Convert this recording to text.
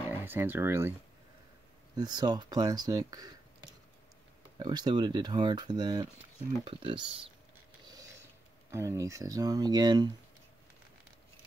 Yeah, his hands are really the soft plastic. I wish they would have did hard for that. Let me put this underneath his arm again.